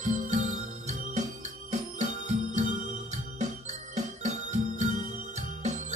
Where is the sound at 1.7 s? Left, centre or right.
Right.